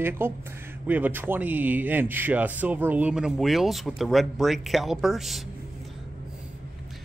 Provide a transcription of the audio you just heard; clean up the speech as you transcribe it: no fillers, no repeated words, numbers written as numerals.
Vehicle. We have a 20-inch silver aluminum wheels with the red brake calipers.